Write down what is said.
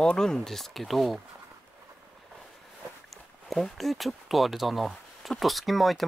るんですけど、これちょっとあれだな。ちょっと隙間空いて。